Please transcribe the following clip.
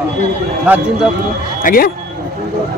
ରାଜେନ୍ଦ୍ରପୁର। ଆଜ୍ଞା।